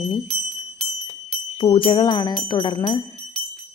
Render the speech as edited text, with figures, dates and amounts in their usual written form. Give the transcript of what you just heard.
ഇനി പൂജകളാണ് തുടർന്ന്.